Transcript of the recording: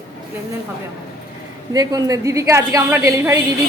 লেনদেন হবে আমাদের। দেখুন, দিদিকে আজকে আমরা ডেলিভারি দিয়ে।